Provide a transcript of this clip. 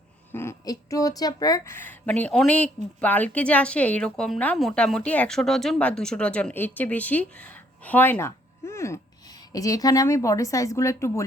একটু হচ্ছে আপনার মানে অনেক বালকে যে আসে এইরকম না, মোটামুটি 100 ডজন বা 200 ডজন, এর চেয়ে বেশি হয় না। এই যে এখানে আমি বডি সাইজগুলো একটু বলি।